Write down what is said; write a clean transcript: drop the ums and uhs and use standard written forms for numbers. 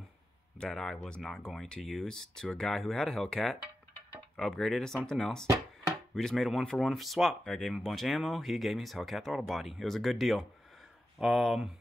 That I was not going to use to a guy who had a Hellcat, upgraded to something else. We just made a 1-for-1 swap. I gave him a bunch of ammo. He gave me his Hellcat throttle body. It was a good deal.